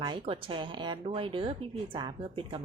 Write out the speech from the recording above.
ไลค์กดแชร์ให้แอดด้วยเด้อพี่ๆจ๋าเพื่อเป็นกำ